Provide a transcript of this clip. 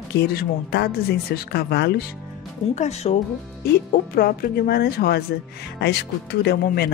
Vaqueiros montados em seus cavalos, um cachorro e o próprio Guimarães Rosa. A escultura é uma homenagem.